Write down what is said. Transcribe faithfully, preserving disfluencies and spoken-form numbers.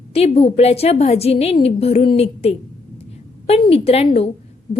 ते भोपळ्याच्या भाजीने भरून निघते. पण मित्रांनो.